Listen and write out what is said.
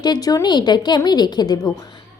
জন্য এটাকে আমি রেখে দেবো।